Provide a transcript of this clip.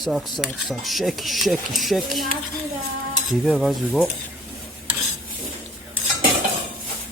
싹싹싹 shake shake shake 비벼가지고.